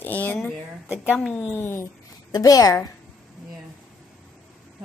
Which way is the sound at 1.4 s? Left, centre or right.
Left.